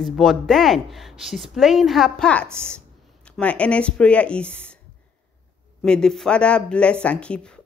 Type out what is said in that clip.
But then she's playing her parts. My earnest prayer is may the Father bless and keep.